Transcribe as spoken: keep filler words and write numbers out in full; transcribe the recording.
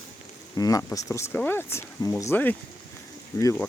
Напис Трускавець, музей, вілла.